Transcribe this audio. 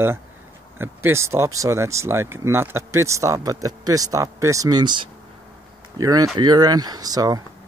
A piss stop, so that's like not a pit stop, but a piss stop. Piss means urine. So.